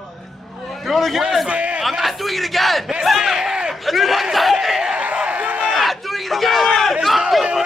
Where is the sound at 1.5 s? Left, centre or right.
Right.